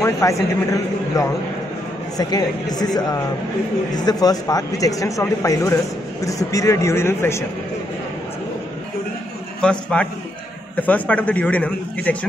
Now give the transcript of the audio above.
0.5 centimeter long. Second, this is the first part, which extends from the pylorus to the superior duodenal flexure. First part, the first part of the duodenum, it extends